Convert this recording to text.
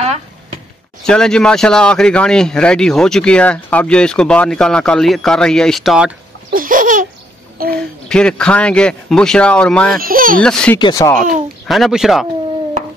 चलें जी माशाल्लाह आखिरी घानी रेडी हो चुकी है। अब जो इसको बाहर निकालना कर रही है स्टार्ट। फिर खाएंगे बुशरा और मैं लस्सी के साथ, है ना बुशरा?